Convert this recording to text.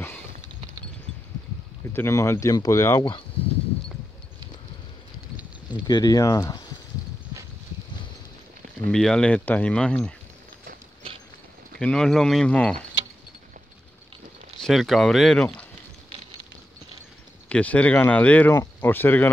Hoy tenemos el tiempo de agua y quería enviarles estas imágenes, que no es lo mismo ser cabrero que ser ganadero o ser